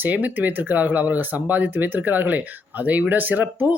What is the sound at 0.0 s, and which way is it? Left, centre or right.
Speech, right.